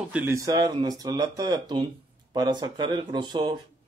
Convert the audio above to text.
Utilizar nuestra lata de atún para sacar el grosor.